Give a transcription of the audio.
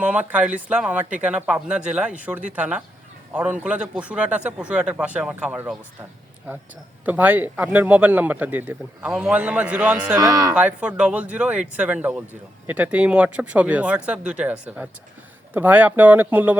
মোহাম্মদ খায়রুল ইসলাম, আমার ঠিকানা পাবনা জেলা, ঈশ্বরদী থানা, অরণখোলা যে পশুরহাট আছে, পশুরহাটের পাশে আমার খামারের অবস্থান। আচ্ছা, তো ভাই আপনার মোবাইল নাম্বারটা দিয়ে দেবেন। আমার মোবাইল নাম্বার 01754008700। এটাতে ইমো হোয়াটসঅ্যাপ সবই আছে? হোয়াটসঅ্যাপ দুইটাই আছে। আচ্ছা, তো ভাই আপনার অনেক মূল্যবান।